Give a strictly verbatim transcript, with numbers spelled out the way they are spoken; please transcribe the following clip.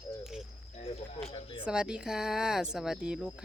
สวัสดีค่ะ สวัสดีลูก